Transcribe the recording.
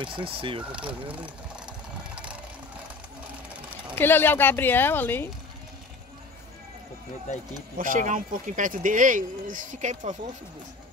Sensível, que eu tô vendo. Aquele ali é o Gabriel ali. Da equipe. Vou chegar um pouquinho perto dele. Ei, fica aí, por favor, filho.